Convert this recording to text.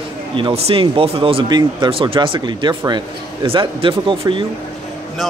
You know, seeing both of those and being they're so drastically different, is that difficult for you? No.